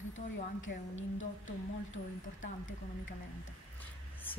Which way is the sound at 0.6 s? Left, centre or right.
Left.